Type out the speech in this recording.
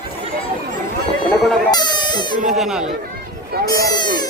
చుట్టూరా జనాలే. స్వామివారికి.